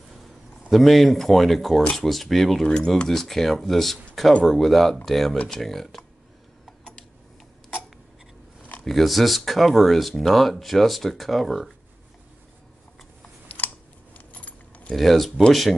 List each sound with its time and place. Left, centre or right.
0.7 s speech: centre
8.8 s speech: centre
13.6 s a sound: left
14.1 s keys jangling: left
15.0 s speech: centre